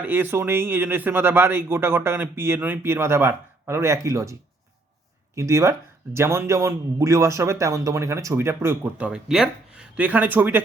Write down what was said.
S O নেই, এই জন্য এসের মাথায় বার, এই গোটা ঘরটা এখানে পি এর নেই, পি এর মাথায় বার, ভালো করে একই লজিক। কিন্তু এবার যেমন যেমন বুলীয় ভাষ্য হবে তেমন তেমন এখানে ছবিটা প্রয়োগ করতে হবে। ক্লিয়ার? তো এখানে ছবিটা।